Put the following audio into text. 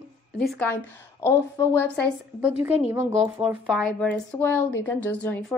this kind of websites, but you can even go for Fiverr as well. You can just join for